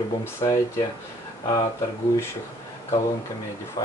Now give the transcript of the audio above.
Любом сайте, торгующих колонками Edifier.